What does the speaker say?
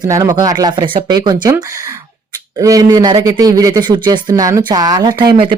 ముఖం అట్లా fresh up అయ్యి కొంచెం 8:30కి అయితే ఈ వీడియో అయితే షూట్ చేస్తున్నాను. చాలా టైం అయితే.